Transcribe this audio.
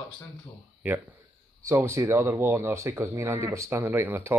Yep. So obviously the other wall on the other side, because me and Andy were standing right on the top.